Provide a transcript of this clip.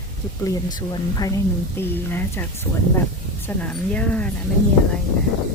คือเปลี่ยนสวนภายใน1 ปีนะ จากสวนแบบสนามหญ้านะ ไม่มีอะไรนะ